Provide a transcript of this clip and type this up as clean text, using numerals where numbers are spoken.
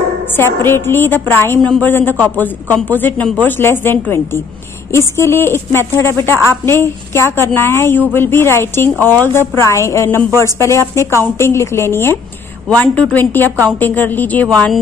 separately the prime numbers and the composite numbers less than 20। इसके लिए एक method है बेटा, आपने क्या करना है, you will be writing all the prime numbers. पहले आपने काउंटिंग लिख लेनी है, 1 to 20 आप काउंटिंग कर लीजिए, 1,